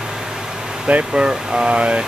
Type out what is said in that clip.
Taper I